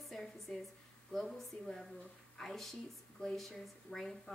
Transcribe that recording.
Surfaces, global sea level, ice sheets, glaciers, rainfall.